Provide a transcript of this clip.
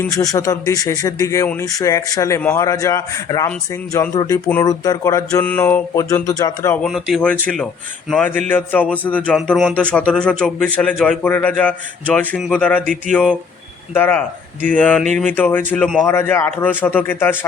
বিংশ শতাব্দীর শেষের দিকে 1901 সালে মহারাজা রাম সিং যন্ত্রটি পুনরুদ্ধার করার জন্য পর্যন্ত যাত্রা অবনতি হয়েছিল। নয়াদিল্লিতে অবস্থিত যন্তর মন্তর 1724 সালে জয়পুরের রাজা জয়সিংহ দ্বারা দ্বিতীয় দ্বারা নির্মিত হয়েছিল। মহারাজা 18 শতকে তার।